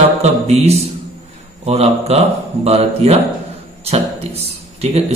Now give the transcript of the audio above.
आपका 20 और आपका 12 तिया 36, ठीक है।